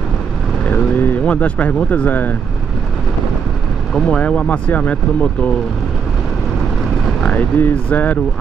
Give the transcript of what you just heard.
Uma das perguntas é: como é o amaciamento do motor? Aí de 0